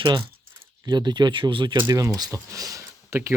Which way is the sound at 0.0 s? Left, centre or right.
Right.